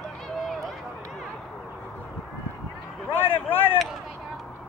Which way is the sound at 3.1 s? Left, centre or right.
Left.